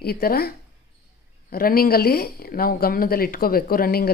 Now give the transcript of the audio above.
ಈ ಥರ ರನ್ನಿಂಗಲ್ಲಿ ನಾವು ಗಮನದಲ್ಲಿ ಇಟ್ಕೋಬೇಕು. ರನ್ನಿಂಗಲ್ಲಿ.